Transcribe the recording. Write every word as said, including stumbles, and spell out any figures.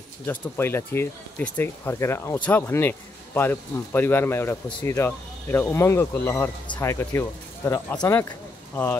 जस्तो पहिला थिए त्यस्तै फर्केर आउँछ भन्ने परिवारमा एउटा खुसी र एउटा उमङ्गको लहर छाएको थियो। तर अचानक।